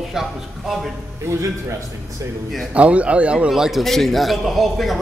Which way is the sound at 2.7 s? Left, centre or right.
Right.